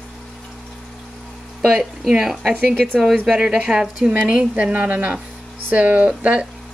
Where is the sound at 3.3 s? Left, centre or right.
Centre.